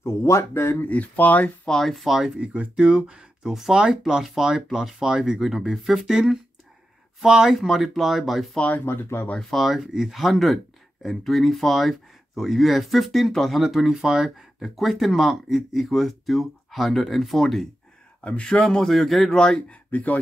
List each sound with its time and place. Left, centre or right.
0.0 s speech: left
0.8 s speech: left
1.7 s speech: centre
8.5 s speech: left
8.8 s speech: left
9.4 s speech: centre
18.2 s a man's voice: centre
19.9 s speech: left